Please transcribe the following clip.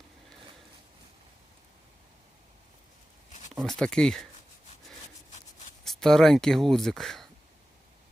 Ось такий старенький гудзик.